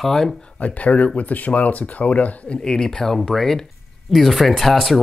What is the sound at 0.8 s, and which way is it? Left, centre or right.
Speech, left.